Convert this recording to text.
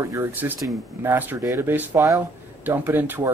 Your existing master database file, dump it into our